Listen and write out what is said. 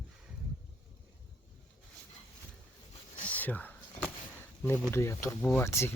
Все. Не буду я турбувати цих.